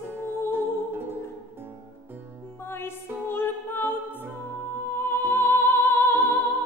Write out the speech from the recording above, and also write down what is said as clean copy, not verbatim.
My soul mounts up.